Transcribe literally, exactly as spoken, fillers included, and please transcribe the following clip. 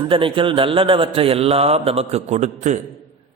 சிந்தனைகள் நல்லனவற்றை எல்லாம் நமக்கு கொடுத்து.